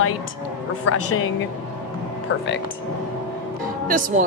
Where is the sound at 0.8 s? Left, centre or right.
Left.